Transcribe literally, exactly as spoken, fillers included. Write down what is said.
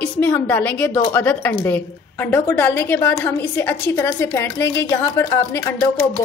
इसमें हम डालेंगे दो अदद अंडे। अंडों को डालने के बाद हम इसे अच्छी तरह से फेंट लेंगे। यहाँ पर आपने अंडों को।